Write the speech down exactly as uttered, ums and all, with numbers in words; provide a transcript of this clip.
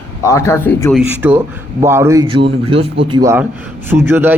আঠাশে জ্যৈষ্ঠ, বারোই জুন বৃহস্পতিবার, সূর্যোদয়।